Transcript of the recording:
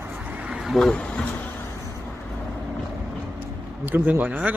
뭐 그럼 된 거 아니야?